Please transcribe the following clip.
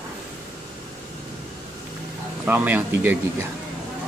RAM yang 3 GB.